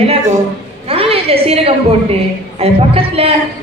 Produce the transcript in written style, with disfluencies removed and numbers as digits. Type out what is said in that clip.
மிளகோ 4-5 சீரகம் போட்டு அது பக்கத்துல.